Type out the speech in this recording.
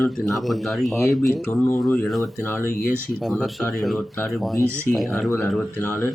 746, AB 9074, AC 9676, BC 6064.